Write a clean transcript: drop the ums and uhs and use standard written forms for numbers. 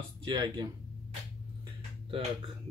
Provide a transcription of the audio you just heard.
Тяги. Так,